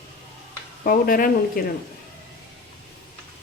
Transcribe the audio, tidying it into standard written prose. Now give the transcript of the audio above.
பவுடராக நுணுக்கிடணும்.